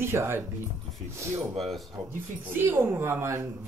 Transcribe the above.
Sicherheit bieten. Die Fixierung war das Haupt. Die Fixierung war mein.